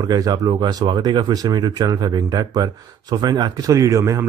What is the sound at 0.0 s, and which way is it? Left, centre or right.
Speech, right.